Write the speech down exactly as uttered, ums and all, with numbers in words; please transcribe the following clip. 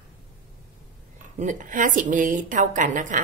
ห้าสิบมิลลิลิตรเท่ากันนะคะ